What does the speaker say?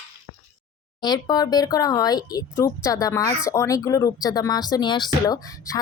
এরপর বের করা হয় রূপচাঁদা মাছ। অনেকগুলো রূপচাঁদা মাছও নিয়ে আসছিল।